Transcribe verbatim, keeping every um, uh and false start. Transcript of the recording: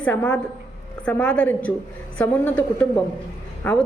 సమాదరించు సమున్నత కుటుంబం.